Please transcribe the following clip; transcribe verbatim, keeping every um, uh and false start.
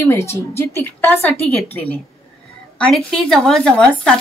मिरची जी तिखटासाठी घेतलेली आणि ती जवळजवळ सात.